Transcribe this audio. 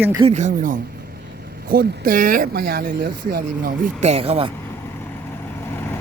ที่ยงคืนครึ่งพี่น้อง คนเต็มมาญาเลย เหลือเชื่อเลยพี่น้อง วิกแตกครับว่ะ